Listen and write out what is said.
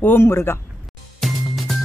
Om Muruga.